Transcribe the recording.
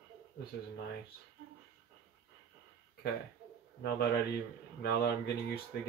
This is nice. Okay, now that I'm getting used to the